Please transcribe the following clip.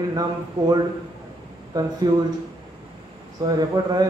Numb, cold, confused. So I repertorize.